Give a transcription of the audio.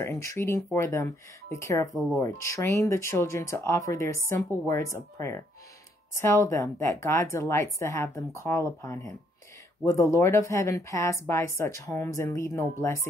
Entreating for them the care of the Lord. Train the children to offer their simple words of prayer. Tell them that God delights to have them call upon him. Will the Lord of heaven pass by such homes and leave no blessing?